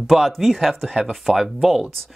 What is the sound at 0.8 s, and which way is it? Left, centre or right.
Speech, right.